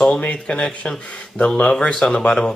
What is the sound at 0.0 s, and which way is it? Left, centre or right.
Speech, left.